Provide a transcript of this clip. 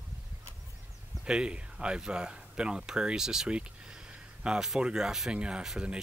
Hey, I've been on the prairies this week, photographing for the